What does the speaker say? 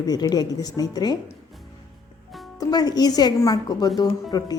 ರೆಡಿಯಾಗಿದೆ ಸ್ನೇಹಿತರೆ. ತುಂಬ ಈಸಿಯಾಗಿ ಮಾಡ್ಕೋಬೋದು ರೊಟ್ಟಿ.